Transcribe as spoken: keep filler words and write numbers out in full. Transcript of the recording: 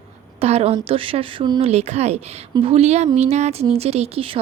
তাহার অন্তঃসারশূন্য লেখায় ভুলিয়া মিনা আজ নিজের একই।